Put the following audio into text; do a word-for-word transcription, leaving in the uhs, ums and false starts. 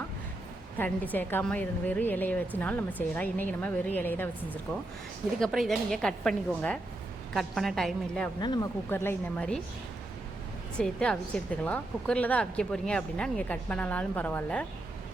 தண்டு சேர்க்காம இருந்து வெறும் இலையை வச்சுனாலும் நம்ம செய்யலாம். இன்றைக்கி நம்ம வெறும் இலையை தான் வச்சு செஞ்சுருக்கோம். இதுக்கப்புறம் இதை நீங்கள் கட் பண்ணிக்கோங்க. கட் பண்ண டைம் இல்லை அப்படின்னா நம்ம குக்கரில் இந்த மாதிரி சேர்த்து அவிச்சு எடுத்துக்கலாம். குக்கரில் தான் அவிக்க போகிறீங்க அப்படின்னா நீங்கள் கட் பண்ணலாலும் பரவாயில்ல.